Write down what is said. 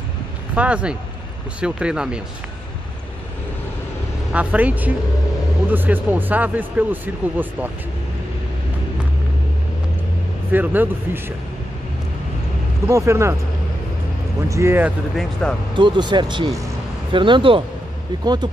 Fazem o seu treinamento. À frente, um dos responsáveis pelo Circo Vostok, Fernando Fischer. Tudo bom, Fernando? Bom dia, tudo bem, Gustavo? Tudo certinho. Fernando, me conta um